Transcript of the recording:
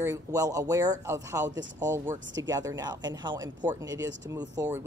Well aware of how this all works together now and how important it is to move forward.